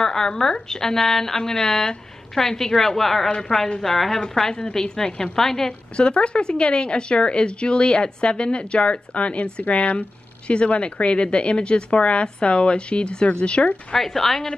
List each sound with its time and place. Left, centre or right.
0.0 s a woman's voice: left
5.7 s speech: left
13.9 s speech: centre